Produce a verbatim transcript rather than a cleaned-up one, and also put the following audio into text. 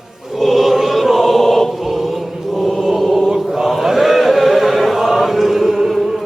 푸른 높은 국가의 하늘.